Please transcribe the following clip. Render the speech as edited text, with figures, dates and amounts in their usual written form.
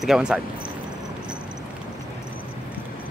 To go inside.